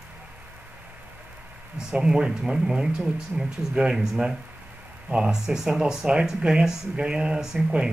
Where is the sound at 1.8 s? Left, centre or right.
Centre.